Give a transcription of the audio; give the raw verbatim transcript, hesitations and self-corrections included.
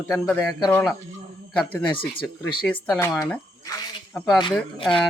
നൂറ്റൻപത് ഏക്കറോളം കത്തി നശിച്ചു. കൃഷി സ്ഥലമാണ്. അപ്പോൾ അത്.